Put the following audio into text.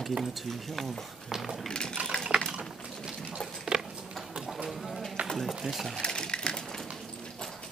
Geht natürlich auch. Vielleicht besser.